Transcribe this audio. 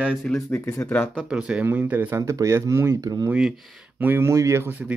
Decirles de qué se trata, pero se ve muy interesante, pero ya es muy, pero muy, muy, muy viejo ese.